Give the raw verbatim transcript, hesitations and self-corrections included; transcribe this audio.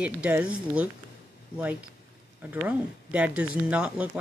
It does look like a drone. That does not look like